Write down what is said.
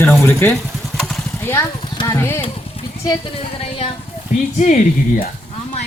உங்களுக்கு? ஐயா, நானு பிச்சை எடுத்துன்னு இருக்கிறேன் ஐயா. பிச்சை எடுக்கிறியா? ஆமா.